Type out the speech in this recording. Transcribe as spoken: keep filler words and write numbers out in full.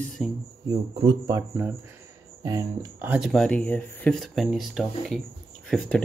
Singh, your growth partner, and आज बारी है fifth penny stock की, फिफ्थ।